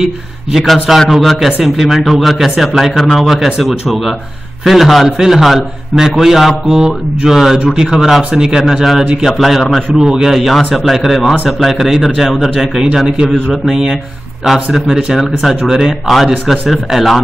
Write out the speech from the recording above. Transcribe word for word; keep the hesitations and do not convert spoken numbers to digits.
ये कब स्टार्ट होगा, कैसे इंप्लीमेंट होगा, कैसे अप्लाई करना होगा, कैसे कुछ होगा। फिलहाल फिलहाल मैं कोई आपको जो झूठी खबर आपसे नहीं कहना चाह रहा जी कि अप्लाई करना शुरू हो गया, यहां से अप्लाई करें, वहां से अप्लाई करें, इधर जाएं, उधर जाएं, कहीं जाने की अभी जरूरत नहीं है। आप सिर्फ मेरे चैनल के साथ जुड़े रहें। आज इसका सिर्फ ऐलान।